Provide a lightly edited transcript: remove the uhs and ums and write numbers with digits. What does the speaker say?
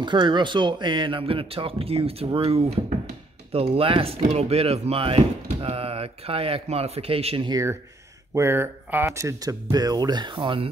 I'm Curry Russell, and I'm going to talk you through the last little bit of my kayak modification here, where I wanted to build on.